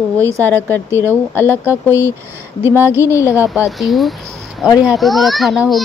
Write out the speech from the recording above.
वही सारा करती रहूँ, अलग का कोई दिमाग ही नहीं लगा पाती हूँ। और यहाँ पे मेरा खाना हो।